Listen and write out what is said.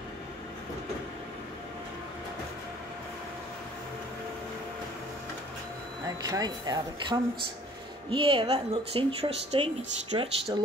Okay, out it comes. Yeah, that looks interesting. It's stretched a